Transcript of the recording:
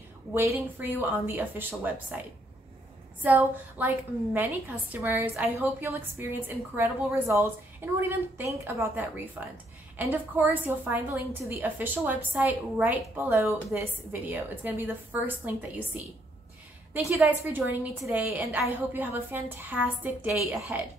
waiting for you on the official website. So, like many customers, I hope you'll experience incredible results and won't even think about that refund. And of course, you'll find the link to the official website right below this video. It's going to be the first link that you see. Thank you guys for joining me today, and I hope you have a fantastic day ahead.